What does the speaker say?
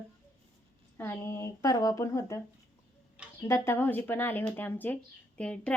आणि परवा पण होतं. दत्ता भाऊजी पण आले होते आमचे. ते.